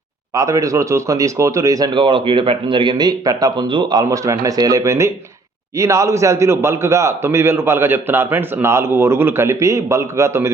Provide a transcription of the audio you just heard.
పాత వీడియోస్ కూడా చూసుకొని తీసుకోవచ్చు. రీసెంట్గా కూడా ఒక వీడియో పెట్టడం జరిగింది. పెట్టా పుంజు ఆల్మోస్ట్ వెంటనే సేల్ అయిపోయింది. ఈ 4 శాల్తీలు బల్క్గా 9,000 రూపాయలుగా చెప్తున్నారు ఫ్రెండ్స్. 4 ఒరుగులు కలిపి బల్క్గా 9,000.